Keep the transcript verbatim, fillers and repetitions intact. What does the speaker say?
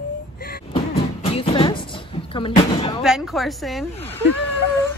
Youth Fest, coming here now. Ben Corson.